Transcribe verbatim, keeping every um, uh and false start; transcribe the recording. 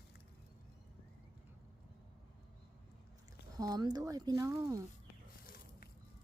หอมด้วยพี่น้อง